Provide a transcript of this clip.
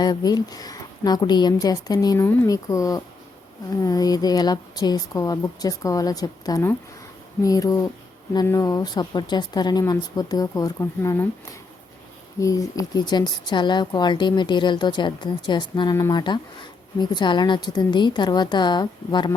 అవి నాకు DM చేస్తే నేను మీకు ఇది ఎలా చేసుకోవాలి, బుక్ చేసుకోవాలో చెప్తాను. మీరు నన్ను సపోర్ట్ చేస్తారని మనస్ఫూర్తిగా కోరుకుంటున్నాను. ఈ కిచెన్స్ చాలా క్వాలిటీ మెటీరియల్తో చేస్తున్నాను అన్నమాట. మీకు చాలా నచ్చుతుంది. తర్వాత.